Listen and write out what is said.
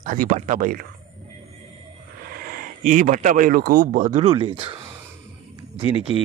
అది బట్టబయలు. ఈ బట్టబయలుకు బదులు లేదు. దీనికి.